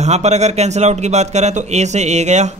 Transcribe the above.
यहाँ पर अगर कैंसिल आउट की बात करें तो ए से ए गया।